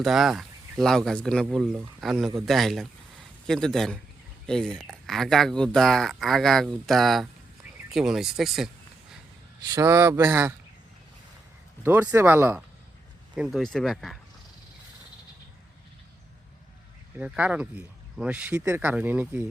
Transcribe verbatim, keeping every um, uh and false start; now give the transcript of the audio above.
দা লাউ গাছগুলো বললো, আপনাকে দেখাইলাম, কিন্তু দেন এই যে আগা গুদা আগা গুদা কেমন হয়েছে দেখছেন? সব বেহা ধরছে ভালো, কিন্তু হয়েছে বেকা। এটার কারণ কি? মানে শীতের কারণে নাকি?